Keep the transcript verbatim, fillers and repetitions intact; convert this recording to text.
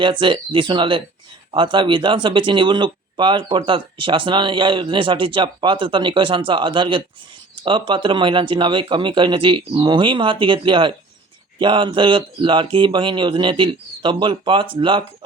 असल्याचे दिसून आले. आता विधानसभेची निवडणूक पार पडताच शासनाने या योजनेसाठीच्या पात्रता निकषांचा आधार घेत अपात्र महिलांची नावे कमी करण्याची मोहीम हाती घेतली आहे. त्या अंतर्गत लाडकी बहीण योजनेतील तब्बल पाच लाख.